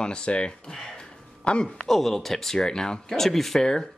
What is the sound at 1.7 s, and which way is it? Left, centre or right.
Speech, centre.